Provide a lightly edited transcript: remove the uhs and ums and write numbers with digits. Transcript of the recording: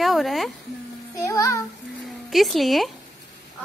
क्या हो रहा है? सेवा। किस लिए?